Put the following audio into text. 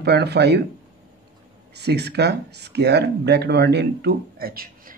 0.56 का square bracket 1 into H.